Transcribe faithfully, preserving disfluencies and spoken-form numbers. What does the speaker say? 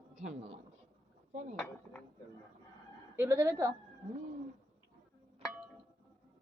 ঝান্না মাছ। এগুলো দেবে তো? হুম।